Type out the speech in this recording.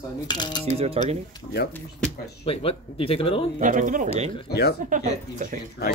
Caesar targeting? Yep. Wait, what? Do you take the middle one? Yeah, take the middle one. Game? Yep. I